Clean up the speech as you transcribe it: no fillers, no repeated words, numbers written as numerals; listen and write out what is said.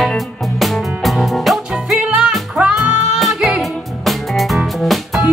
Don't you feel like crying?